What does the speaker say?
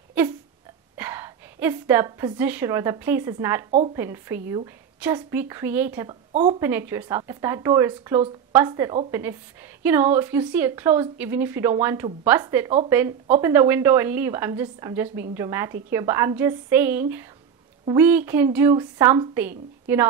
If the position or the place is not open for you, just be creative. Open it yourself. If that door is closed, bust it open. If you see it closed, even if you don't want to bust it open, open the window and leave. I'm just being dramatic here, but I'm just saying we can do something.